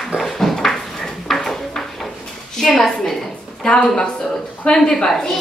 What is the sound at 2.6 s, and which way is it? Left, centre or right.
A woman's voice, centre.